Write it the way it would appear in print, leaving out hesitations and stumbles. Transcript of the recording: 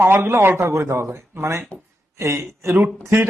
পাওয়ারগুলো alter করে দেওয়া যায়, মানে এই রুট থ্রিটা।